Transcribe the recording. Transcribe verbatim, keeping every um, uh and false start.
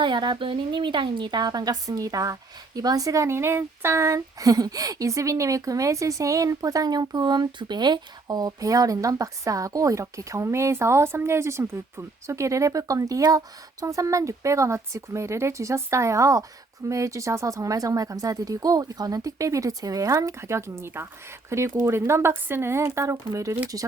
여러분, 흰님이당입니다. 반갑습니다. 이번 시간에는 짠! 이수빈님이 구매해주신 포장용품 두 배, 어, 배열 랜덤 박스하고 이렇게 경매에서 참여해주신 물품 소개를 해볼 건데요. 총 삼만 육백 원어치 구매를 해주셨어요. 구매해주셔서 정말 정말 감사드리고 이거는 택배비를 제외한 가격입니다. 그리고 랜덤 박스는 따로 구매를 해주셨